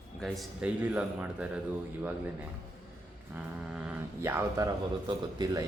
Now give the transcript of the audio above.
Guys, daily vlog ಮಾಡ್ತಾ ಇರೋದು ಇವಾಗಲೇ. ಯಾವ ಥರ ಬರುತ್ತೋ ಗೊತ್ತಿಲ್ಲ.